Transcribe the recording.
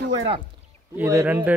இது ரெண்டு.